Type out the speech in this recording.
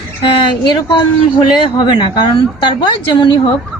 এরকম হলে হবে না, কারণ তার বয়স যেমনই হোক।